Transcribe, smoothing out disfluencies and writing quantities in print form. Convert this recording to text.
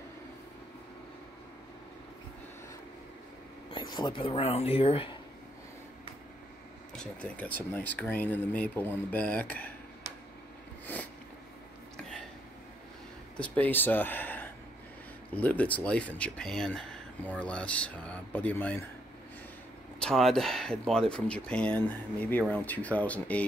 Let me flip it around here. Same thing, got some nice grain in the maple on the back. This bass lived its life in Japan, more or less. A buddy of mine, Todd, had bought it from Japan maybe around 2008.